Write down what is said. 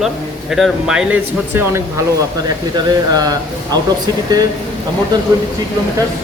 এটার মাইলেজ হচ্ছে অনেক ভালো, আপনার 1 লিটারে আউট অফ সিটিতে more than 23 kilometre.